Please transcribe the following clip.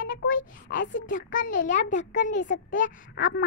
मैंने कोई ऐसे ढक्कन ले लिया, आप ढक्कन ले सकते हैं, आप।